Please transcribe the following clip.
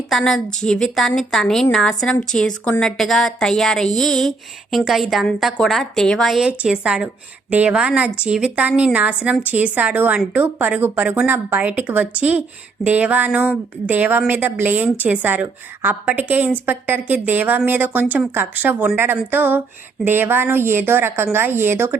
తన జీవితాన్ని తనే నాశనం చేసుకున్నట్టుగా తయారయ్యి ఇంకా ఇదంతా కూడా దేవాయే చేశాడు. దేవా నా జీవితాన్ని నాశనం చేశాడు అంటూ పరుగు పరుగున బయటికి వచ్చి దేవా మీద బ్లేమ్ చేశారు. అప్పటికే ఇన్స్పెక్టర్కి దేవా మీద కొంచెం కక్ష ఉండడంతో దేవాను ఏదో రకంగా ఏదో ఒకటి.